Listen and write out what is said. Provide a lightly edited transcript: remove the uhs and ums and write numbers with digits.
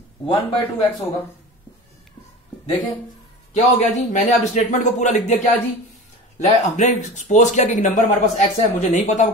1/2 x होगा। देखें क्या हो गया जी, मैंने अब स्टेटमेंट को पूरा लिख दिया। क्या जी, हमने सपोज किया कि नंबर हमारे पास x है, मुझे नहीं पता वो।